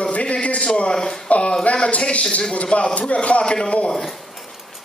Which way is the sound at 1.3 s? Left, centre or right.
Left.